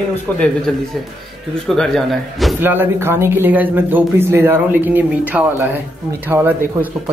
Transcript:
उसको दे दो जल्दी से, क्योंकि उसको घर जाना है। फिलहाल अभी खाने के लिए गाइस मैं 2 पीस ले जा रहा हूँ, लेकिन ये मीठा वाला है। मीठा वाला देखो, इसको।